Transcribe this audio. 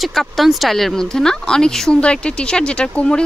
কাপ্তান স্টাইলের মধ্যে না, অনেক সুন্দর একটা টি শার্ট, যেটার কোমরে।